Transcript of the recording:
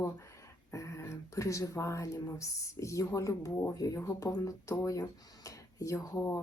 Переживаннями, Його любов'ю, Його повнотою, Його.